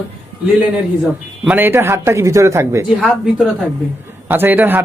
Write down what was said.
লিলেনের হিজাব। মানে এটার হাতটা কি ভিতরে থাকবে? জি, হাত ভিতরে থাকবে। আচ্ছা, এটার হাত।